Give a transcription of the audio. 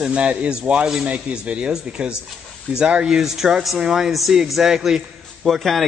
And that is why we make these videos, because these are used trucks and we want you to see exactly what kind of